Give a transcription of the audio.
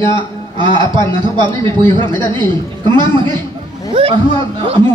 Na, apan na thu bam ni mipui khou ramei ta ni. Kamang mak ge. Ahu, amu.